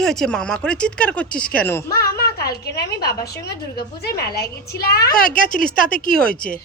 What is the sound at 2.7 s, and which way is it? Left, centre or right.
A woman's voice, left.